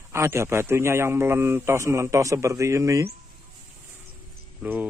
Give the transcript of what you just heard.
Ada batunya yang melentos-melentos seperti ini. Loh.